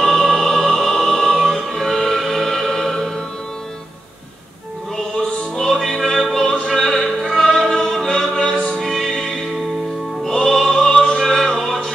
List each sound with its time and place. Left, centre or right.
0.0 s music: centre
4.9 s music: centre
7.2 s opera: centre
7.7 s music: centre
8.7 s music: centre
10.2 s music: centre
10.7 s opera: centre
11.3 s music: centre